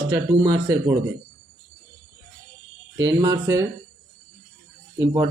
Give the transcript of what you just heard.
10টা 2 মার্কসের পড়বে, 10 মার্কসের ইম্পর্টেন্ট।